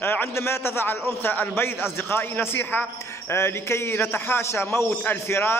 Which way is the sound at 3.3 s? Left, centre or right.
Left.